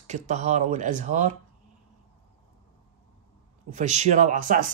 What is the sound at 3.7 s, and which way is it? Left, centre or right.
A woman's voice, centre.